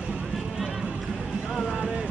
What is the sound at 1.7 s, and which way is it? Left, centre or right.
Vehicle, centre.